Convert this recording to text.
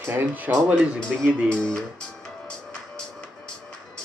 शहनशाह वाली ज़िंदगी दी हुई है।